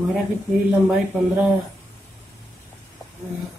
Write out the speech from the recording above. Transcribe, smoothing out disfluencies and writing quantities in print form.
फुहारा की पूरी लंबाई 15।